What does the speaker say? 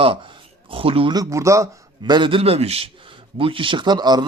Hululuk burada men edilmemiş. Bu iki şıktan.